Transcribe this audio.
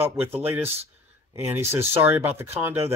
Up with the latest, and he says, sorry about the condo.